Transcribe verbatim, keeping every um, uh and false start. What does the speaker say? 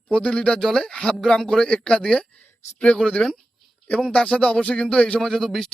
প্রতি লিটার জলে হাফ গ্রাম করে এক্কা দিয়ে স্প্রে করে দিবেন। এবং তার সাথে অবশ্যই কিন্তু এই সময় যেহেতু বৃষ্টি।